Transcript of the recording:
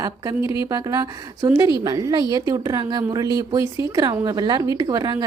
Upcoming review பார்க்கலாம். சுந்தரி நல்லா ஏற்றி விட்டுறாங்க. முரளி போய் சீக்கிரம் அவங்க எல்லாரும் வீட்டுக்கு வர்றாங்க.